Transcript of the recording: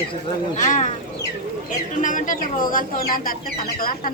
ఎట్టున్నామంటే అట్లా రోగాలతో అట్లా తనకలా.